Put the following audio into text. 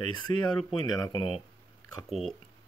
SAR っぽいんだよな、この加工。